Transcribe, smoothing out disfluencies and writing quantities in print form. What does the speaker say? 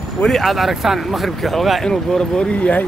Weli aad aragtaan maqhribkii xoogaa inuu booroboorihii yahay.